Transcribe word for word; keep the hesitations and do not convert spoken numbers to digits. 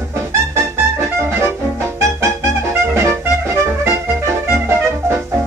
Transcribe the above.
(no speech)